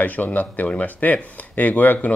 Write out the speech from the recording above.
象になっておりまして、ご予約の